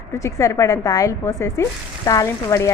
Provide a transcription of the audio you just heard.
రుచికి సరిపడేంత ఆయిల్ పోసేసి తాలింపు వడియాలు.